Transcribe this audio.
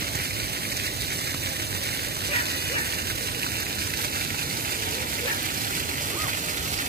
(no speech)